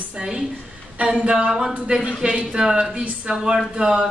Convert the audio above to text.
Say. And I want to dedicate this award.